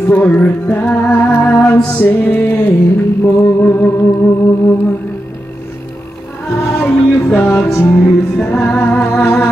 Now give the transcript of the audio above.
For 1,000 more. I thought you.